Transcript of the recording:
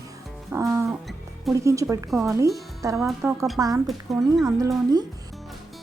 ఉడికించి పెట్టుకోవాలి. తర్వాత ఒక పాన్ పెట్టుకొని అందులోని.